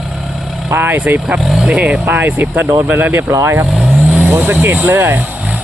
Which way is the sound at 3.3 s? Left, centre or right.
Right.